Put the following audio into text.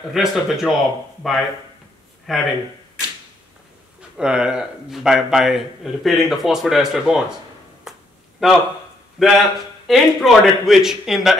Rest of the job by having by repairing the phosphodiester bonds. Now, the end product, which in the